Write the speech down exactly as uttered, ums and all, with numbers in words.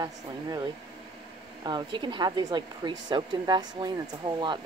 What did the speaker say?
Vaseline, really. Uh, if you can have these like pre-soaked in Vaseline, that's a whole lot